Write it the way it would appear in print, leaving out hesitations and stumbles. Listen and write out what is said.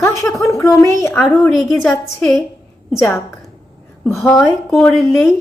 আকাশ এখন ক্রমেই আরও রেগে যাচ্ছে। যাক, ভয় করলেই।